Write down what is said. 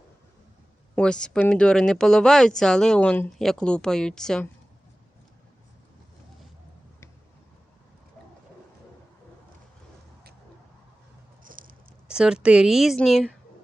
Ось помідори не поливаються, але он як лупаються. Сорти різні.